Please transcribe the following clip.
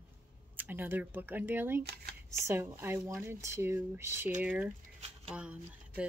Another book unveiling. So I wanted to share the